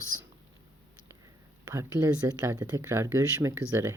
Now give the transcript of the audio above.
Farklı lezzetlerde tekrar görüşmek üzere.